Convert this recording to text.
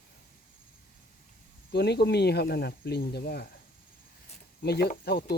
ตัวนี้ก็มีครับนั่นนะปลิงแต่ว่า ไม่เยอะเท่าตัว